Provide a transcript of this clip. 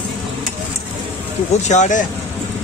तू खुद शार्ट है।